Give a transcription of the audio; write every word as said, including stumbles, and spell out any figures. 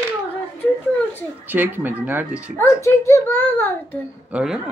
Çekmedi. Nerede çekti? Çekti, bana vardı. Öyle mi?